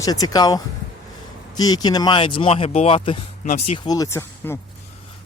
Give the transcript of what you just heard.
Ще цікаво, ті, які не мають змоги бувати на всіх вулицях, ну,